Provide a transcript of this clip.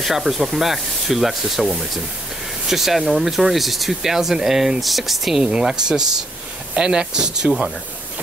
Shoppers, welcome back to Lexus of Wilmington. Just sat in our inventory is this 2016 Lexus NX 200.